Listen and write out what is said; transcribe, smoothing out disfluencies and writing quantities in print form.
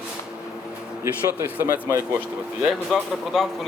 І що той самець має коштувати? Я його завтра продам в